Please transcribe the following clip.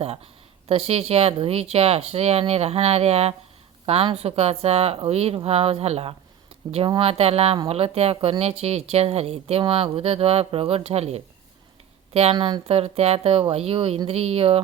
तसेच या दोहीच्या आश्रयाने राहणाऱ्या कामसुखाचा आविर्भाव झाला. जेव्हा त्याला मलत्याग करण्याची इच्छा झाली तेव्हा गुदद्वार प्रगट झाले. त्यानंतर त्यात वायू, इंद्रिय.